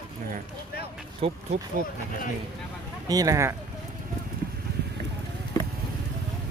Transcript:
นะฮะ ทุบทุบทุบนะฮะนี่นะฮะ